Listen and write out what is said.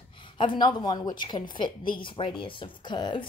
I have another one which can fit these radius of curves.